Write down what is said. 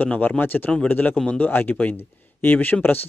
వర్మ చిత్రం విడుదలకు ముందు ఆగిపోయింది. ఈ విషయం ప్రస్తుత.